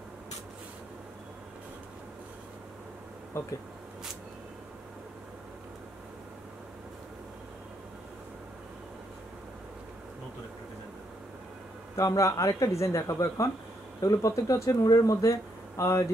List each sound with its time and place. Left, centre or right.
3.3 s speech: left
12.0 s speech: left
14.0 s speech: left